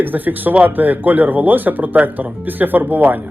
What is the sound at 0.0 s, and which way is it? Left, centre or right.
Speech, right.